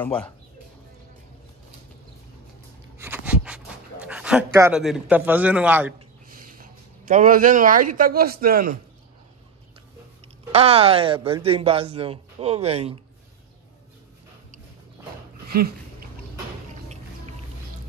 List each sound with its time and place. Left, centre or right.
0.0 s speech: centre
3.0 s dog: centre
6.3 s a sound: right
7.9 s speech: right
10.2 s speech: right
15.5 s a sound: right